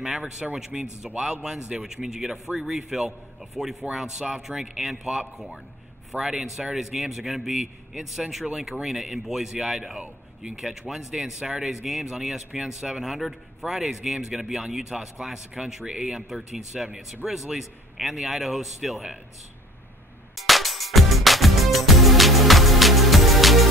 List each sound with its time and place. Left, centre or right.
0.0 s a man's voice: centre
20.3 s music: centre